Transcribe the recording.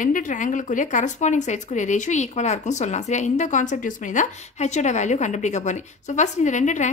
ரெண்டு ட்ரையாங்கிளுக்குரிய corresponding சைட்ஸ்க்குரிய ratio ஈக்குவலாக இருக்கும் சொல்லலாம், சரியா? இந்த கான்செப்ட் யூஸ் பண்ணி தான் ஹெச்சோட வேல்யூ கண்டுபிடிக்க போறேன். ஸோ ஃபர்ஸ்ட் இந்த ரெண்டு.